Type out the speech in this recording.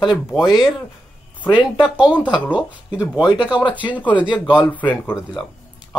তাহলে বয়ের ফ্রেন্ডটা কমন থাকলো, কিন্তু বয়টাকে আমরা চেঞ্জ করে দিয়ে গার্লফ্রেন্ড করে দিলাম।